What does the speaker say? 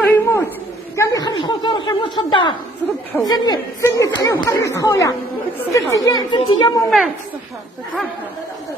يموت، قال لي خرج خوك يروح يموت في الدار. سليت عليه وخرجت خويا 3 أيام ومات.